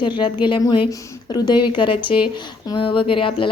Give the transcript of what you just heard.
शरीरात गेल्यामुळे हृदयविकाराचे वगैरे आपल्याला.